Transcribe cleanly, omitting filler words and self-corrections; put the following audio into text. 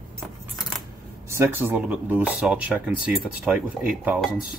6 is a little bit loose, so I'll check and see if it's tight with 8 thousandths.